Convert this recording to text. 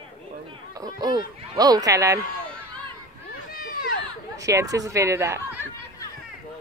Oh, oh, whoa, Kailan. She anticipated that.